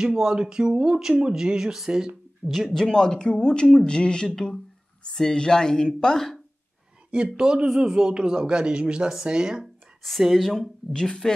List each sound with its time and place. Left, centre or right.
0.0 s speech: centre
2.7 s speech: centre
6.1 s speech: centre
7.1 s speech: right
10.2 s speech: centre
10.9 s speech: centre